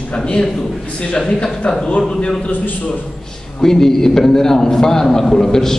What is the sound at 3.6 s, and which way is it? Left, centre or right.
A man's voice, centre.